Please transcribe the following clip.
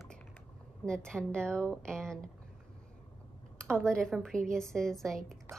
Nintendo and all the different previouses like.